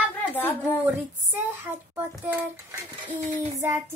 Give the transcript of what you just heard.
Dobro. Figurice Harry Potter i zatim.